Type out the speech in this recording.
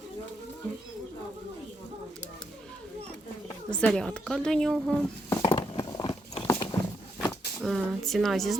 Зарядка до нього. Ціна зі